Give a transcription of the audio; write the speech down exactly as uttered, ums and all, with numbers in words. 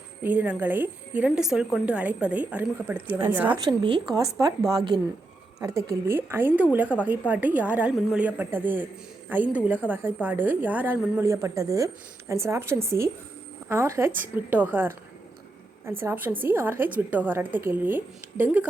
உயிரினங்களை இரண்டு சொல் கொண்டு அழைப்பதை அறிமுகப்படுத்தியவர்? Answer option B Gaspard Bauhin. அடுத்த கேள்வி, ஐந்து உலக வகைப்பாடு யாரால் முன்மொழியப்பட்டது? ஐந்து உலக வகைப்பாடு யாரால் முன்மொழியப்பட்டது? Answer option C R H Whittaker. Answer option C R H Whittaker. அடுத்த கேள்வி, டெங்கு.